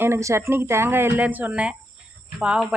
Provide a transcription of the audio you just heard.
எனக்கு சட்னிக்கு தேங்காய் இல்லைன்னு சொன்னேன். பாவம்.